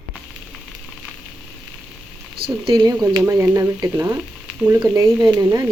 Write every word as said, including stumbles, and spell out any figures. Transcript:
சுற்றிலையும் கொஞ்சமாக எண்ணெய் விட்டுக்கலாம். உங்களுக்கு நெய் வேணும்னா.